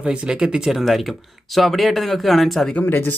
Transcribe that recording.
ഇന്റർഫേസിലേക്ക് എത്തിച്ചേരുന്നതായിരിക്കും. So അവിടെയായിട്ട് നിങ്ങൾക്ക് കാണാൻ സാധിക്കും.